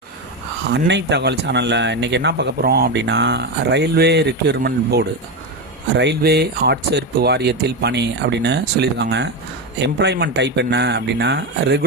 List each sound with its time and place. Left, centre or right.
0.7 s speech: right